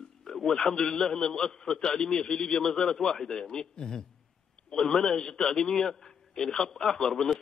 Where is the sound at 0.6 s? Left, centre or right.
Centre.